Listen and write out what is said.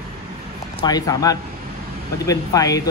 ไฟสามารถ มันจะเป็นไฟตัว